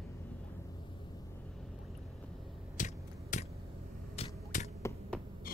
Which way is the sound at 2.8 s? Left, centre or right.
Left.